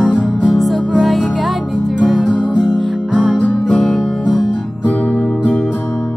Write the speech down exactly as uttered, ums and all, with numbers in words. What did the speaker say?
So bright you guide me through. I believe in you.